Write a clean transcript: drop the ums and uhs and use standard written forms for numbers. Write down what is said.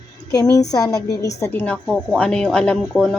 Kaya minsan naglilista din ako kung ano yung alam ko, no?